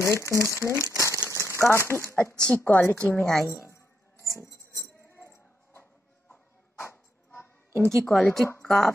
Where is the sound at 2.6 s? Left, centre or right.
Left.